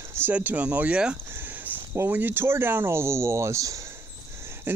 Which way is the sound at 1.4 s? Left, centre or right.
Right.